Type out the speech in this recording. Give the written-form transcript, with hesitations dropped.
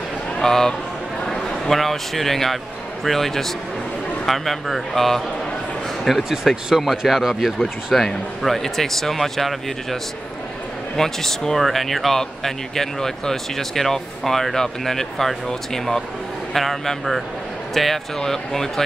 When I was shooting, I remember. And it just takes so much out of you, is what you're saying. Right, it takes so much out of you to just, once you score and you're up and you're getting really close, you just get all fired up, and then it fires your whole team up. And I remember day after when we played.